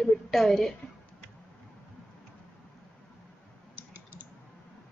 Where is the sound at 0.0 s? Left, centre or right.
Centre.